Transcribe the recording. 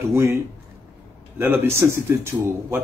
Doing, let us be sensitive to what.